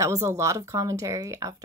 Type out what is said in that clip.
That was a lot of commentary after.